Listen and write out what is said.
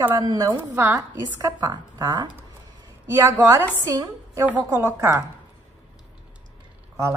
Ela não vá escapar, tá? E agora sim, eu vou colocar cola.